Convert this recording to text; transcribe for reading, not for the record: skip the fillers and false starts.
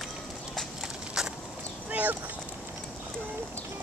Real.